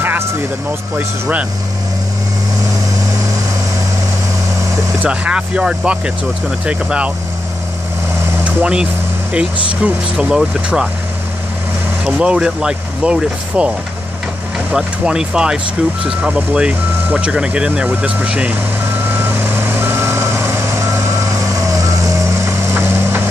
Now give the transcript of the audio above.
Capacity that most places rent. It's a half yard bucket, so it's going to take about 28 scoops to load the truck. To load it, like load it full. But 25 scoops is probably what you're going to get in there with this machine.